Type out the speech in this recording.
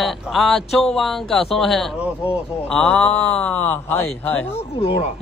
あー、長湾か、その辺。そうそうそう。ああ、はいはい。ほら。